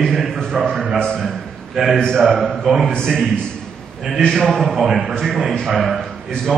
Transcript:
Asian infrastructure investment that is going to cities. An additional component, particularly in China, is going.